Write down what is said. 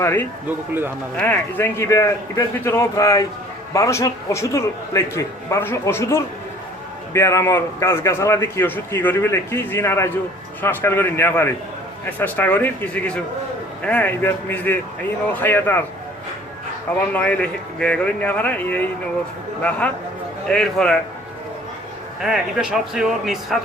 ফারি। হ্যাঁ, যেন কি ইবার ভিতরেও প্রায় 1200 ওষুধর লেইক্কে, 1200 ওষুধর বিয়ারামর গাছ গাছালা দি কি ওষুধ কি গরিবে লেইক্কে, যিন আঁরা আইজো সংস্কার গরি ন ফারি। চেষ্টা গরির কিছু কিছু। হ্যাঁ, ইবার মিজদে এই ন হায়াত আর আবার নয় গরি ন ফারে, এই ন লেহা। এরপরে, হ্যাঁ, ইবা সবচেয়ে ওর নিজ হাত।